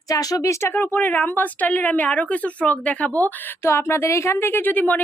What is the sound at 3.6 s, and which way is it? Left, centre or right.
A woman's voice, left.